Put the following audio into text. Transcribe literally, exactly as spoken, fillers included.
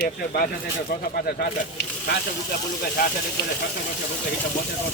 એકસઠ, બાસઠ, ત્રેસઠ, ચોસઠ, પાંસઠ, છાસઠ, છાસઠ રૂપિયા બોલું કે છાસઠ, એકસો ને સડસઠ, અડસઠ, ઓગણસિત્તેર, બોતેર.